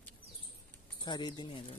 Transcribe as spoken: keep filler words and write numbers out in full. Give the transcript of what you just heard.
छाडिदिने।